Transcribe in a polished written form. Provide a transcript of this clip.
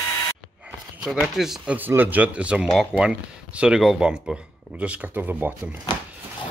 So that is, it's legit, it's a Mark 1 City Golf bumper. We'll just cut off the bottom.